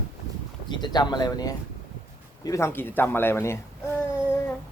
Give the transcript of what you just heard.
กิจกรรมอะไรวันนี้ พี่ไปทำกิจกรรมอะไรวันนี้ เออ